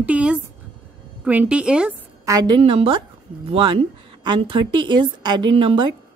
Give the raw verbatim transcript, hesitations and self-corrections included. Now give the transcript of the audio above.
Is twenty is addend number one and thirty is addend number.